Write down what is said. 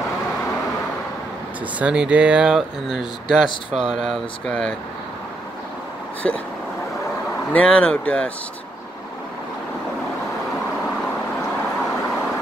It's a sunny day out and there's dust falling out of the sky. Nano dust.